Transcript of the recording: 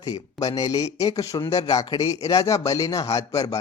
બનેલી એક સુંદર રાખડી રાજા બલિના હાથ પર.